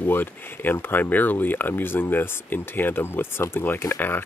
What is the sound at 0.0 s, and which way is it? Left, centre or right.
Speech, left.